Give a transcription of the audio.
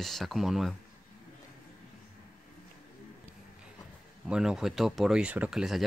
Está como nuevo. Bueno, fue todo por hoy, espero que les haya